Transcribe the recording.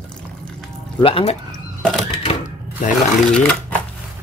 Loãng đấy. Đấy, các bạn lưu ý này.